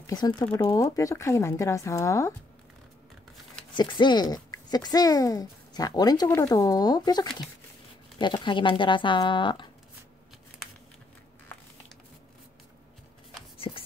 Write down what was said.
이렇게 손톱으로 뾰족하게 만들어서 쓱쓱 쓱쓱. 자, 오른쪽으로도 뾰족하게 뾰족하게 만들어서 쓱.